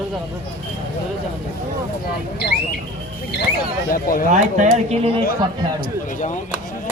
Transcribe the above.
काय तयार केलेले आहेत खेळाडू.